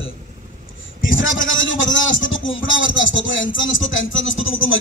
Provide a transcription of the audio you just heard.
तिसऱ्या प्रकारचा जो मतदार असतो तो कुंपणावरचा असतो, तो यांचा नसतो, त्यांचा नसतो, तो फक्त.